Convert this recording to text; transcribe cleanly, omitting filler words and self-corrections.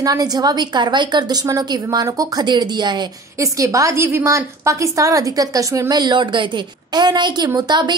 ने जवाबी कार्रवाई कर दुश्मनों के विमानों को खदेड़ दिया है। इसके बाद ये विमान पाकिस्तान अधिकृत कश्मीर में लौट गए थे। एएनआई के मुताबिक।